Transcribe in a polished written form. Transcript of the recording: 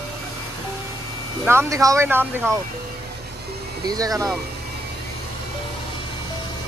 नाम दिखाओ भाई, नाम दिखाओ, डीजे का नाम।